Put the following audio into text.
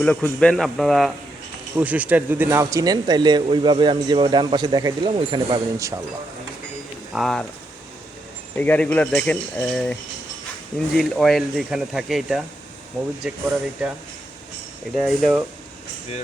এগুলো খুঁজবেন আপনারা। পুশ স্টার্ট যদি না চিনেন তাইলে ওইভাবে আমি যেভাবে ডান পাশে দেখাই দিলাম ওইখানে পাবেন ইনশাআল্লাহ। আর এই গাড়িগুলো দেখেন, ইঞ্জিন অয়েল যেখানে থাকে, এটা মোবিল চেক করার, এটা হলো।